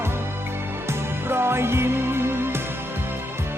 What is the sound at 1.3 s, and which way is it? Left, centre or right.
Music, right.